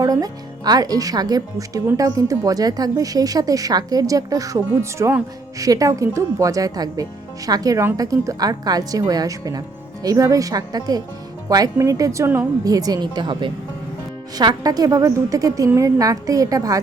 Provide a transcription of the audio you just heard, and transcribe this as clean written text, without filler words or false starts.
গরমে। আর এই শাকের পুষ্টিগুণটাও কিন্তু বজায় থাকবে, সেই সাথে শাকের যে একটা সবুজ রং সেটাও কিন্তু বজায় থাকবে। শাকের রঙটা কিন্তু আর কালচে হয়ে আসবে না। এইভাবেই শাকটাকে কয়েক মিনিটের জন্য ভেজে নিতে হবে। শাকটাকে এভাবে 2 থেকে 3 মিনিট নাড়তেই এটা ভাজা।